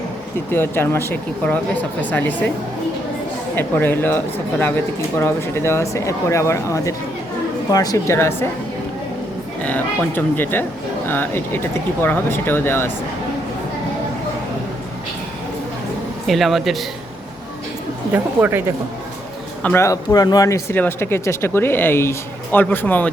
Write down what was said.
তৃতীয় 4 মাসে কী পড়া হবে সফে সালিসে, এরপরে হলো সফে রাবেতে কী পড়া হবে সেটা দেওয়া আছে। এরপরে আবার আমাদের স্কলারশিপ যারা আছে পঞ্চম যেটা, এটাতে কী পড়া হবে সেটাও দেওয়া আছে। এলে আমাদের দেখো পুরোটাই দেখো, আমরা পুরো নুরানির সিলেবাসটাকে চেষ্টা করি এই অল্প সময়ের মধ্যে।